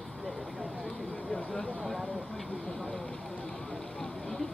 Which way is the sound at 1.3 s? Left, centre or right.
Left.